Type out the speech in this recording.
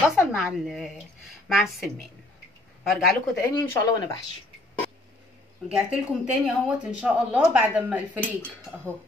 البصل مع السمان. هرجع لكم تاني ان شاء الله وأنا بحشي. رجعت لكم تاني اهوت ان شاء الله بعد ما الفريك اهو.